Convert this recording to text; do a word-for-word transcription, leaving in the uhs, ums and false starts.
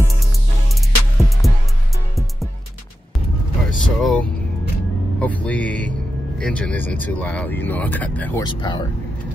All right, so hopefully engine isn't too loud. You know, I got that horsepower.